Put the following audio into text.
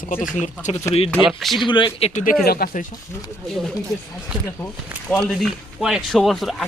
কত সুন্দর ছোট ছোট ইট দিয়ে ইটগুলো একটু দেখে যাও কাছে এসো। এই দেখো ইটের সাইজটা দেখো, অলরেডি কয়েকশো বছর।